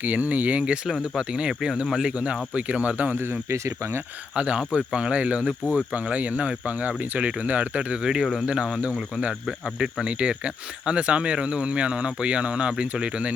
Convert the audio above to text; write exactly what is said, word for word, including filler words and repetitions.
என்ன என் கெஸ்ட்டில் வந்து பார்த்தீங்கன்னா எப்படியும் வந்து மல்லிக்கு வந்து ஆப்பு வைக்கிற மாதிரி தான் வந்து பேசியிருப்பாங்க. அது ஆப்பு வைப்பாங்களா இல்லை வந்து பூ வைப்பாங்களா என்ன வைப்பாங்க அப்படின்னு சொல்லிட்டு வந்து அடுத்தடுத்த வீடியோவில் வந்து நான் வந்து உங்களுக்கு வந்து அப்டே அப்டேட் பண்ணிகிட்டே இருக்கேன். அந்த சாமியார் வந்து உண்மையானவனா பொய்யானவனா அப்படின்னு சொல்லிட்டு வந்து.